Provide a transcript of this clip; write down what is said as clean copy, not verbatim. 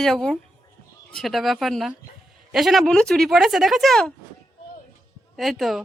যাবো, সেটা ব্যাপার না। এসে না বুনু চুরি পড়েছে, দেখেছো? এই তো।